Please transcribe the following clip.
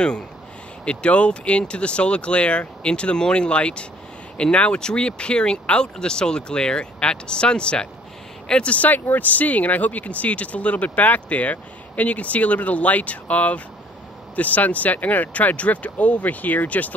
It dove into the solar glare, into the morning light, and now it's reappearing out of the solar glare at sunset. And it's a sight worth seeing, and I hope you can see just a little bit back there, and you can see a little bit of the light of the sunset. I'm going to try to drift over here just a